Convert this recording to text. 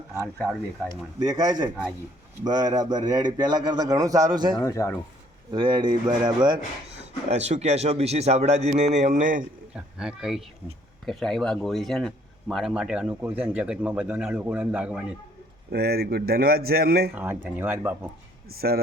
હાલ સારું દેખાય મને. દેખાય છે? હાજી. બરાબર, રેડી. પહેલાં કરતાં ઘણું સારું છે? ઘણું સારું. રેડી, બરાબર. શું કહેશો બીસી સાબડાજીને ને એમને? હા, કહીશ કે સાહેબ, આ ગોળી છે ને મારા માટે અનુકૂળ છે ને જગતમાં બધાના લોકોને લાગવાની. વેરી ગુડ, ધન્યવાદ છે એમને. હા, ધન્યવાદ બાપુ. સર.